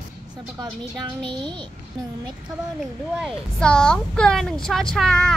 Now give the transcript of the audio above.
ส่วนประกอบมีดังนี้ 1 เม็ดข้าวเม่า1ด้วย 2 เกลือ 1 ช้อนชา